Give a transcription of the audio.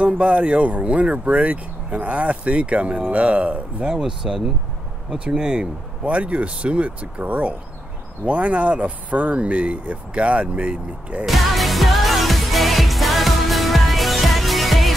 Somebody over winter break, and I think I'm in love. That was sudden. What's her name? Why do you assume it's a girl? Why not affirm me if God made me gay? I make no mistakes, I'm on the right track, baby.